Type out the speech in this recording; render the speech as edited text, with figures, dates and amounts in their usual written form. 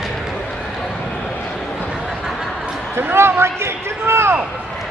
Turn around, Mikey, turn around.